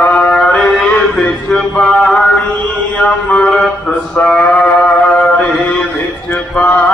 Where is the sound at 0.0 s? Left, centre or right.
Centre.